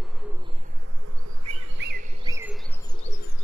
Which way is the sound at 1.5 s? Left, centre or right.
Right.